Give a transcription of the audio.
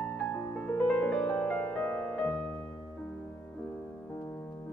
(no speech)